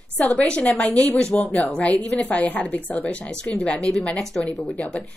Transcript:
celebration that my neighbors won't know, right? Even if I had a big celebration I screamed about it, maybe my next door neighbor would know, but